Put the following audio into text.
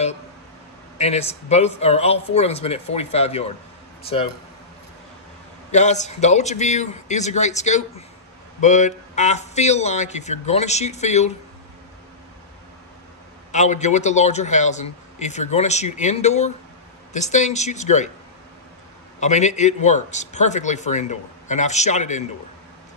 Up, and it's both, or all four of them's been at 45 yard. So, guys, the UltraView is a great scope, but I feel like if you're going to shoot field, I would go with the larger housing. If you're going to shoot indoor, this thing shoots great. I mean, it works perfectly for indoor, and I've shot it indoor.